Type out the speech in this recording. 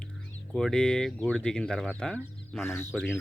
కోడి గూడు దిగిన తర్వాత మనం పొదిగిన.